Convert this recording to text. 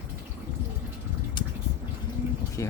โอเค